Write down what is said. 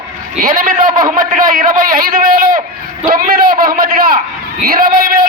ఎనిమిదో బహుమతిగా 25,000, తొమ్మిదో బహుమతిగా 20,000.